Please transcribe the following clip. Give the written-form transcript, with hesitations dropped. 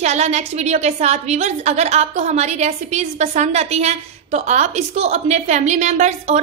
इंशाल्लाह next video के साथ। व्यूअर्स, अगर आपको हमारी रेसिपीज़ पसंद आती हैं तो आप इसको अपने फैमिली मेम्बर्स और